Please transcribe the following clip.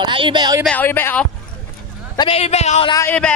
来预备哦，预备哦，预备哦，这边预备哦，来预备。